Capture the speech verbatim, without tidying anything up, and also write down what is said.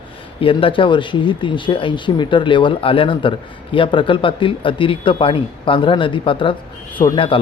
यंदाच्या वर्षीही तीनशे ऐंशी मीटर लेव्हल आल्यानंतर या प्रकल्पातील अतिरिक्त पाणी पांझरा नदीपात्रात सोडण्यात आलं.